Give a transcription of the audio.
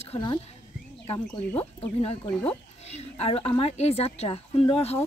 খনত কাম কৰিব, অভিনয় কৰিব আৰু আমাৰ এই যাত্ৰা সুন্দৰ হওক।